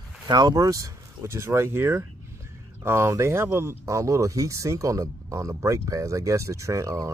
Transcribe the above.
Calipers, which is right here. They have a little heat sink on the brake pads. I guess the